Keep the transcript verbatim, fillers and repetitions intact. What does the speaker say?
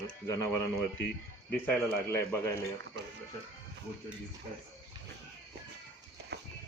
जनावरांवरती दिसायला लागला आहे. बघायला या, बघा कसं गोचर दिसत आहे.